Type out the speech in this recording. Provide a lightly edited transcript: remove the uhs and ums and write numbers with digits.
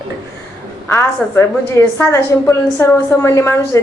असंच म्हणजे साधा सिंपल सर्वसामान्य माणूस आहे.